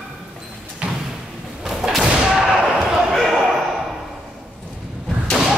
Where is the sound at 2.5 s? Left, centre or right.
Centre.